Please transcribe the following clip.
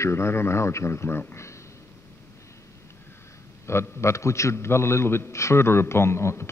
And I don't know how it's going to come out. But could you dwell a little bit further upon